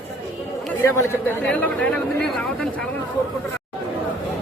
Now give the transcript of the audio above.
మీరే మళ్ళీ చెప్తారు. డైలాగ్ ఉంది, నేను రావద్దని చాలా మంది కోరుకుంటున్నారు.